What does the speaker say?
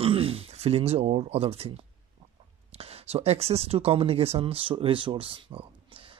feelings or other thing. So access to communication resource.